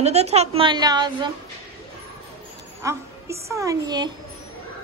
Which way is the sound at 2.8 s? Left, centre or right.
Centre.